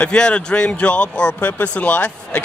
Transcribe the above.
If you had a dream job or a purpose in life, a